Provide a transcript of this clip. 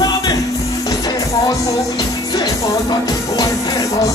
Same old book, same old dirty boy, same old.